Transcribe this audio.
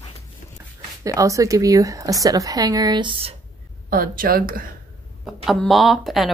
They also give you a set of hangers, a jug, a mop, and a